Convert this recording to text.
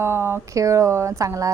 खेळ चांगला.